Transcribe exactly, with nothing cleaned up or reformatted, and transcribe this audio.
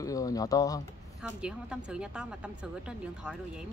Nhỏ to không? Không, chị không có tâm sự nhà to mà tâm sự ở trên điện thoại rồi vậy.